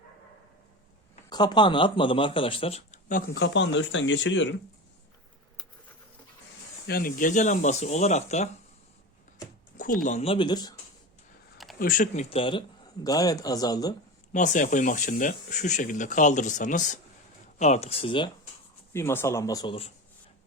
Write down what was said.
Kapağını atmadım arkadaşlar. Bakın kapağını da üstten geçiriyorum. Yani gece lambası olarak da kullanılabilir. Işık miktarı gayet azaldı. Masaya koymak için de şu şekilde kaldırırsanız artık size bir masa lambası olur.